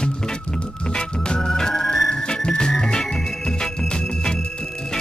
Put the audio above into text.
(no speech)